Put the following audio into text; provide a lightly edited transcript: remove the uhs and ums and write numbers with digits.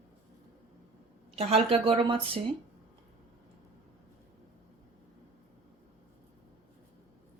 এটা হালকা গরম আছে।